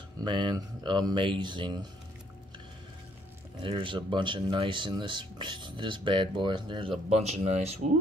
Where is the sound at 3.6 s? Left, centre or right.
Centre.